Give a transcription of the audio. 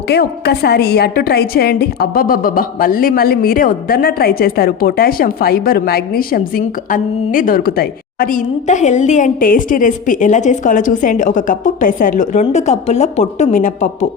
ఒకే ఒక్కసారి ఈ అట్టు ట్రై చేయండి. అబ్బబ్బబ్బబ్బా, మళ్ళీ మళ్ళీ మీరే వద్దన్నా ట్రై చేస్తారు. Potassium, fibre, magnesium, zinc అన్నీ దొరుకుతాయి. మరి ఇంత healthy and tasty recipe ఎలా చేసుకోవాలో చూసేయండి. ఒక కప్పు పెసర్లు, 2 కప్పుల పొట్టు మినప్పప్పు.